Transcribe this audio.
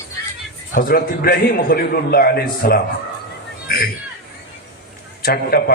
হযরত ইব্রাহিম খলিলুল্লাহ আলাইহিস সালাম চারটা।